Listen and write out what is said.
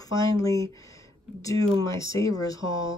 Finally do my Savers haul.